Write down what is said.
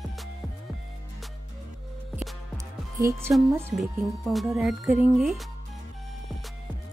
1 चम्मच baking powder add करेंगे।